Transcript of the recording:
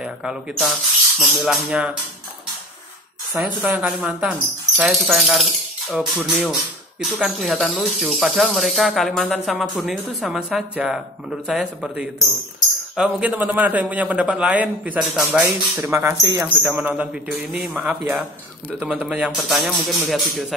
Kalau kita memilahnya, saya suka yang Kalimantan, saya suka yang Borneo, itu kan kelihatan lucu. Padahal mereka Kalimantan sama Borneo itu sama saja. Menurut saya seperti itu. Mungkin teman-teman ada yang punya pendapat lain, bisa ditambahi. Terima kasih yang sudah menonton video ini. Maaf ya untuk teman-teman yang bertanya mungkin melihat video saya.